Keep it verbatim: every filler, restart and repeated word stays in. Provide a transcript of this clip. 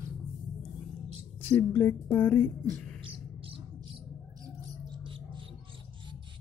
Ciblek Pari.